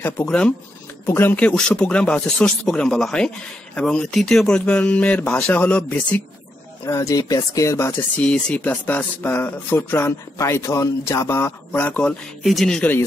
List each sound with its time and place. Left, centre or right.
0.2 s speech: centre
1.0 s speech: left
6.9 s speech: left
8.2 s speech: centre
10.3 s speech: left
11.8 s speech: centre
12.4 s speech: centre